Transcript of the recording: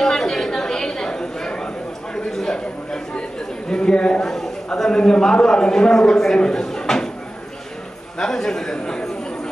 ಮಾಡ್ತೇವೆ ಅಂತ ಅವ್ರು ಹೇಳಿದ್ದಾರೆ. ನಿಮಗೆ ಅದನ್ನು ನಿಮಗೆ ಮಾಡುವಾಗ ನಿಮ್ಮನ್ನು ಕೂಡ ಕರಿಬೇಕು.